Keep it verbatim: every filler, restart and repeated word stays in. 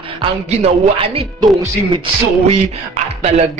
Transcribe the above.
ang ginawa nitong si Mitsui at talaga.